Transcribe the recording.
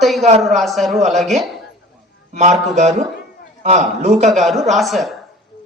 మత్తయి గారు రాశారు, అలాగే మార్కు గారు, లూకా గారు రాశారు.